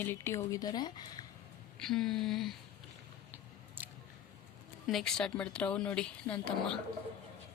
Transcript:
ಇಟ್ಟು ಹೋಗಿದ್ದಾರೆ. Next start ಮಾಡ್ತಾರೆ ಅವ್ರು. ನೋಡಿ, ನನ್ನ ತಮ್ಮ.